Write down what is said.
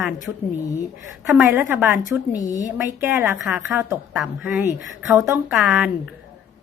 ชุดนี้ทำไมรัฐบาลชุดนี้ไม่แก้ราคาข้าวตกต่ำให้ เขาต้องการ